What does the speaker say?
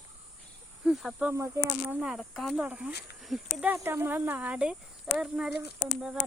അപ്പൊ നമുക്ക് നമ്മൾ നടക്കാൻ തുടങ്ങാം. ഇതാട്ടോ നമ്മളെ നാട് പറഞ്ഞാലും എന്താ.